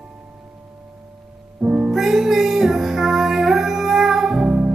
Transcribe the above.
Bring me a higher love.